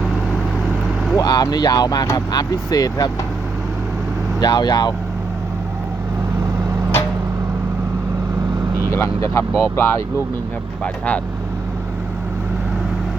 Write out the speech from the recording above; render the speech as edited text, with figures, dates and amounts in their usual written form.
โอ้ arm นี่ยาวมากครับ arm พิเศษครับ ยาวยาว นี่กำลังจะทำบ่อปลาอีกลูกหนึ่งครับป่าชาติ